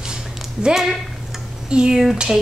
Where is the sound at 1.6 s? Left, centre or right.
Centre.